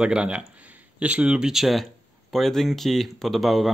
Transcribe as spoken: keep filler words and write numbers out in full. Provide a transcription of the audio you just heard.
Zagrania. Jeśli lubicie pojedynki, podobały Wam